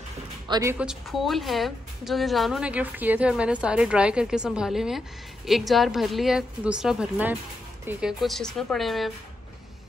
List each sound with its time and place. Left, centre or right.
0.5 s a woman's voice: centre